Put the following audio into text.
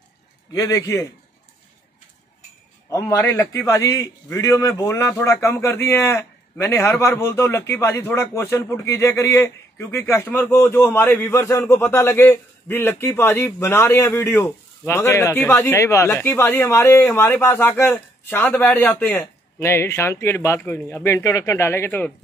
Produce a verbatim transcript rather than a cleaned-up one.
ये देखिए, हम हमारे लक्की पाजी वीडियो में बोलना थोड़ा कम कर दिए हैं। मैंने हर बार बोलता हूँ लक्की पाजी थोड़ा क्वेश्चन पुट कीजिए करिए, क्योंकि कस्टमर को जो हमारे व्यूवर्स हैं उनको पता लगे भी लक्की पाजी बना रहे हैं वीडियो। मगर लक्की पाजी लक्की पाजी हमारे हमारे पास आकर शांत बैठ जाते हैं। नहीं, शांति वाली बात कोई नहीं। अभी इंट्रोडक्शन डालेंगे तो।